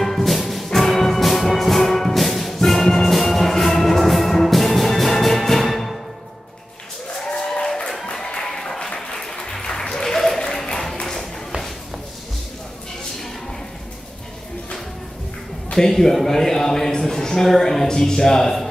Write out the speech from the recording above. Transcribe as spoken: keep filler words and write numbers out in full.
Thank you, everybody. Uh, my name is Mister Schmetter, and I teach uh,